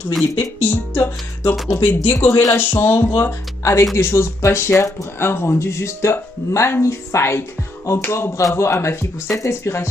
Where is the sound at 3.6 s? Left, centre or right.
Left.